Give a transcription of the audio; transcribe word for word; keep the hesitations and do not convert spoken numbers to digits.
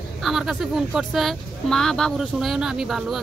আমার কাছে ফোন করছে, মা বাবুরে শোনাইও না, আমি ভালো।